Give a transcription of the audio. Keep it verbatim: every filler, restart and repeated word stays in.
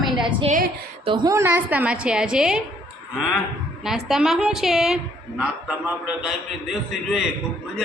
માંડ્યા છે. તો હું નાસ્તામાં છે આજે? હા. નાસ્તામાં શું છે? નાસ્તામાં આપણે કાયમી દેશી જોઈએ, ખૂબ મજા.